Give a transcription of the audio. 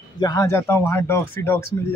जहाँ जाता हूँ वहाँ डॉग्स ही डॉग्स मिल।